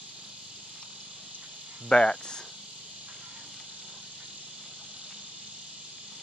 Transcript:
Bats.